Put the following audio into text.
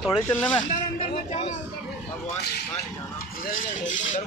थोड़े चलने में।